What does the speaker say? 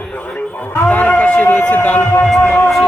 ডান পাশে রয়েছে দান বক্স, মানুষের।